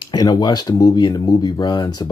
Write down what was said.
And I watched the movie, and the movie runs